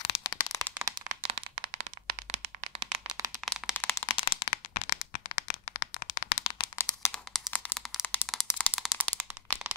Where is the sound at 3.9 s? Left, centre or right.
Left.